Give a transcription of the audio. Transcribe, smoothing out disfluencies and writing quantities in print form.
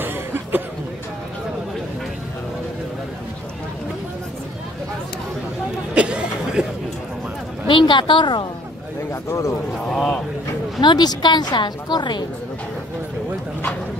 Venga, toro. Venga, toro. No descansas, corre.